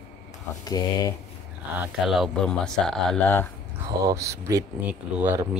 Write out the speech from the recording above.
Okey, kalau bermasalah hose bit ni keluar.